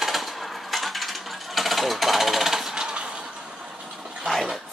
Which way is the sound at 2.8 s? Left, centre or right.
Right.